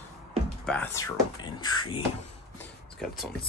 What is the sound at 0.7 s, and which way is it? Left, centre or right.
Speech, centre.